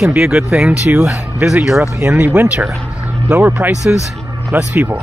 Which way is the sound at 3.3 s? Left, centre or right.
Right.